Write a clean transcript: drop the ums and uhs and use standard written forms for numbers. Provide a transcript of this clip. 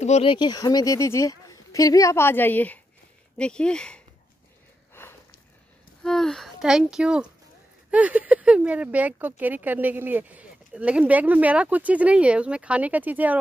बोल रहे कि हमें दे दीजिए, फिर भी आप आ जाइए। देखिए, हाँ, thank you मेरे बैग को कैरी करने के लिए। लेकिन बैग में मेरा कुछ चीज़ नहीं है, उसमें खाने का चीज़ है और।